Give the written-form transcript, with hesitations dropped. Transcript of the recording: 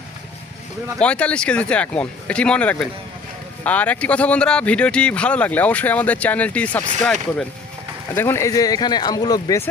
45 কেজিতে এক মণ, এটি মনে রাখবেন। আর একটি কথা বন্ধুরা, ভিডিওটি ভালো লাগলে অবশ্যই আমাদের চ্যানেলটি সাবস্ক্রাইব করবেন। দেখুন এই যে এখানে আমগুলো বেছে।